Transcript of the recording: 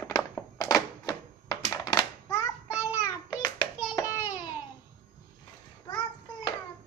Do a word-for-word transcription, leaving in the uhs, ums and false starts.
Purple, pink color. Purple.